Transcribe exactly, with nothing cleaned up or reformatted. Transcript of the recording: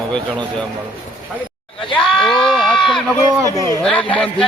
વેચાણો છે આ માલ. ઓ હાથ ખોલી નાખો, હરાજી બંધ થઈ.